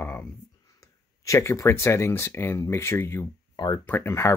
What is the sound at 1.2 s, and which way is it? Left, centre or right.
Speech, left.